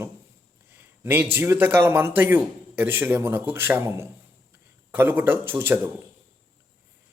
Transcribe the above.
నీ జీవితకాలం అంతయు యెరూషలేమునకు క్షేమము కలుగుట చూచెదవు.